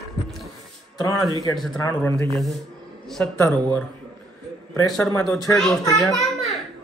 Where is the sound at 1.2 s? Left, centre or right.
Centre.